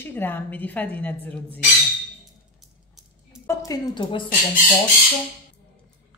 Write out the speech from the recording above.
Grammi di farina 00. Ottenuto questo composto,